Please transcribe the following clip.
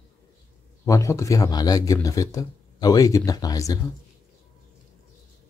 وهنحط فيها معلقة جبنة فيتا أو أي جبنة إحنا عايزينها.